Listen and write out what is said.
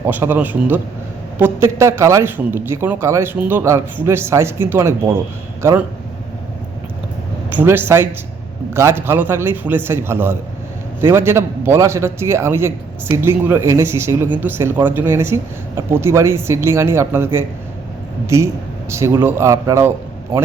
অসাধারণ সুন্দর, প্রত্যেকটা কালারই সুন্দর, যে কোনো কালারই সুন্দর। আর ফুলের সাইজ কিন্তু অনেক বড়, কারণ ফুলের সাইজ, গাছ ভালো থাকলেই ফুলের সাইজ ভালো হবে। তো এবার যেটা বলা সেটা হচ্ছে কি, আমি যে সিডলিংগুলো এনেছি সেগুলো কিন্তু সেল করার জন্য এনেছি। আর প্রতিবারই সিডলিং আনি, আপনাদেরকে দিই, সেগুলো আপনারাও। অনেক।